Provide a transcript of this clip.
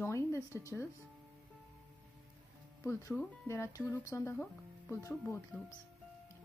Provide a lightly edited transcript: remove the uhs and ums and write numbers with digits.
Join the stitches, pull through. There are two loops on the hook, pull through both loops.